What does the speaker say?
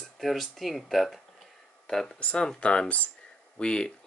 There's thing that sometimes we